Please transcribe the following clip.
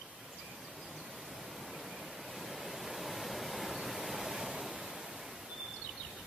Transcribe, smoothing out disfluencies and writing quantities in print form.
(no speech)